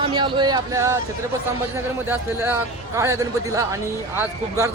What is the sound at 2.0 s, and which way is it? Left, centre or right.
Speech, centre.